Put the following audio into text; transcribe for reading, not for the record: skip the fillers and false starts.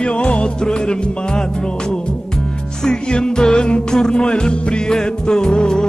Otro hermano, siguiendo en turno el Prieto.